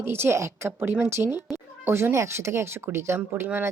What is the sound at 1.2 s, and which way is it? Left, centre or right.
Speech, right.